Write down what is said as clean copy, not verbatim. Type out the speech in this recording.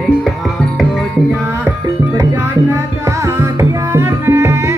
Ing alam donya bejana.